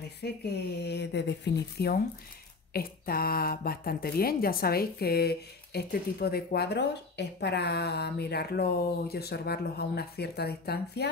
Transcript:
Parece que de definición está bastante bien. Ya sabéis que este tipo de cuadros es para mirarlos y observarlos a una cierta distancia.